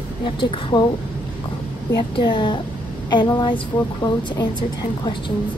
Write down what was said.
We have to analyze 4 quotes, answer 10 questions.